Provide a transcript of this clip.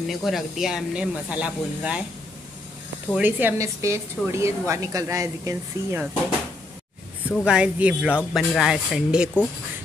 को रख दिया हमने, मसाला भुन रहा है, थोड़ी सी हमने स्पेस छोड़ी है, धुआं निकल रहा है, as you can see यहाँ से। सो गाइस ये व्लॉग बन रहा है संडे को।